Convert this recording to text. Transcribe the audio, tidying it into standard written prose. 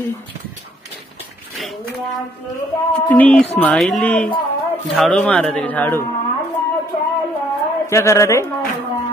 कितनी स्माइली। झाड़ू मार रहे, झाड़ू। क्या कर रहे थे?